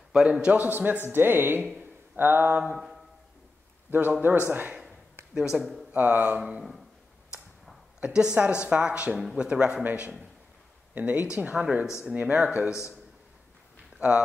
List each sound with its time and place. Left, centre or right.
0.1 s speech: centre
0.6 s speech: right
1.8 s a sound: right
4.2 s speech: right
5.3 s speech: centre
5.9 s speech: right
8.0 s a woman's voice: centre; by 11.2 s right
11.3 s speech: centre
13.9 s speech: centre